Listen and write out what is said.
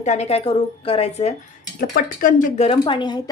त्याने काय करायचं आहे, पटकन जे गरम पाणी आहे.